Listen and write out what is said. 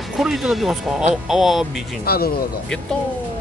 これいただけますか？阿波美人。あ、どうぞどうぞ。ゲット。